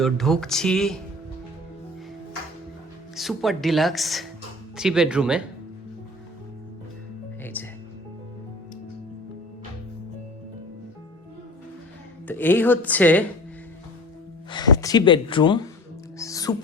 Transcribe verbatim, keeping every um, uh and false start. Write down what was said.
তো ঢুকছি super deluxe three বেডরুমে। এই যে, তো এই হচ্ছে three bedroom super.